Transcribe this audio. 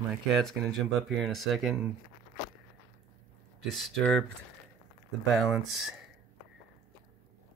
My cat's gonna jump up here in a second and disturb the balance.